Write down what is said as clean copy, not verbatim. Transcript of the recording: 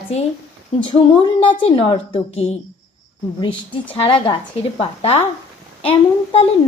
ঝুমুর নাচে নর্তকী, বৃষ্টি ছাড়া গাছের পাতা এমন তালে।